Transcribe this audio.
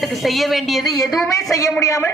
செய்ய வேண்டியது எதுவுமே செய்ய முடியாமல்.